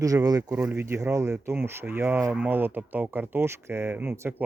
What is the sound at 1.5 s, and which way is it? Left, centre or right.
Speech, right.